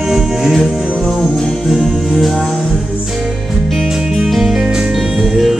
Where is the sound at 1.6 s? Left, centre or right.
Centre.